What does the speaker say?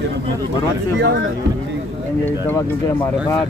इस दफ़ा क्योंकि हमारे पास।